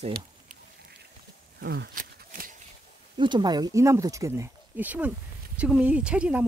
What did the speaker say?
이것 좀 봐요. 이 나무도 죽였네. 이 심은 지금 이 체리 나무.